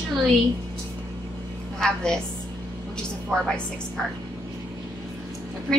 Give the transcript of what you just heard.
Usually I have this, which is a 4x6 card. I